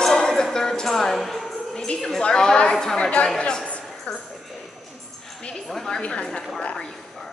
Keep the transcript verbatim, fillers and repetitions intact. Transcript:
It's only the third time Maybe some in all the time I've done this. Jumps perfectly. Maybe some LARPers have armor you can borrow.